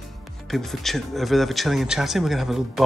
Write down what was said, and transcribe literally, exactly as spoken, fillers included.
People for chi- over there for chilling and chatting. We're gonna have a little bar.